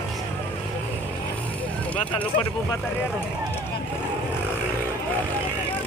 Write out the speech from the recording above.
Bata, lupa di po bata riyan.